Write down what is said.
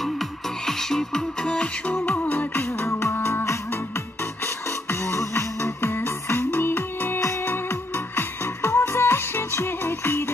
是不可触摸的网。我的思念不再是决堤。